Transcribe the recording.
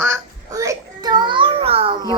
With Dora.